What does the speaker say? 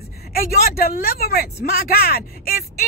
And your deliverance, my God, is